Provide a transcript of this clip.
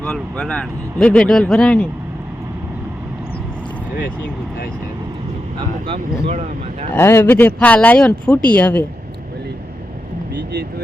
ડોલ ભરાણી. બે બે ડોલ ભરાણી. હવે શીંગું થાય છે અમુક અમુક છોડવામાં. હવે બધે ફાલ આવ્યો ને ફૂટી હવે. ઓલી બીજી તો.